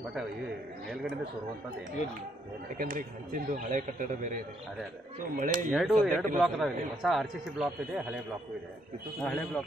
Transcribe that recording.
But ಈ ಮೇಲ್ಗಡೆಯಿಂದ ಸೋರುವಂಥದ್ದು ಏನಿಲ್ಲ. ಯಾಕಂದ್ರೆ ಈಗ ಹಂಚಿಂದು ಹಳೆ ಕಟ್ಟಡ ಬೇರೆ ಇದೆ. ಅದೇ ಅದೇ. ಸೊ ಮಳೆ ಎರಡು ಎರಡು ಬ್ಲಾಕ್ ಅದಾವೆ ಇಲ್ಲಿ. ಹೊಸ RCC block ಇದೆ, ಹಳೆ ಬ್ಲಾಕು ಇದೆ. ಹಳೆ ಬ್ಲಾಕ್.